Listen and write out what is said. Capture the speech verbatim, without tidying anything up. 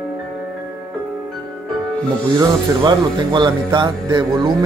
Como pudieron observar, lo tengo a la mitad de volumen.